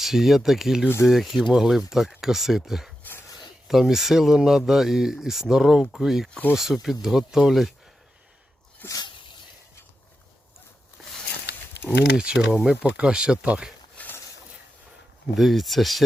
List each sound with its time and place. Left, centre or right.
0.0 s speech: centre
3.0 s a sound: left
3.7 s speech: centre
12.1 s speech: centre
14.0 s a sound: left
15.4 s speech: centre